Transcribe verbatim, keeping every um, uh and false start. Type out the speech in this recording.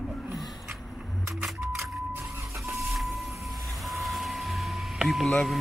People loving.